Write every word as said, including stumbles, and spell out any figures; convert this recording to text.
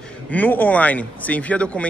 No online, você envia documento.